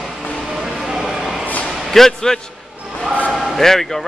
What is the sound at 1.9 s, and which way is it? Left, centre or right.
A man's voice, centre.